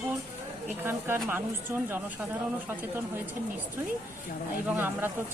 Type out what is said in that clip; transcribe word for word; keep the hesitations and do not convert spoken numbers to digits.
এখানকার মানুষজন, জনসাধারণও সচেতন হয়েছেন নিশ্চয়ই, এবং আমরা তো।